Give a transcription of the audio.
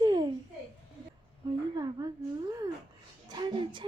ওই বাবা গো, ছাড়ো।